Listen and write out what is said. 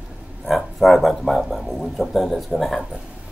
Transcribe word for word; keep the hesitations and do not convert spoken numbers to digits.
Uh, sorry about the mouth not moving. Sometimes that's gonna happen.